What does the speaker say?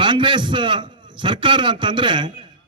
ಕಾಂಗ್ರೆಸ್ ಸರ್ಕಾರ ಅಂತಂದ್ರೆ.